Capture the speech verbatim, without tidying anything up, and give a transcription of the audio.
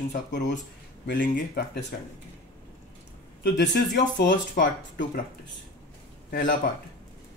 आपको रोज मिलेंगे प्रैक्टिस करने के लिए। तो this is your first part to practice, पहला पार्ट।